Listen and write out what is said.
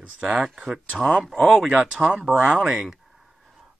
That could Tom? Oh, we got Tom Browning.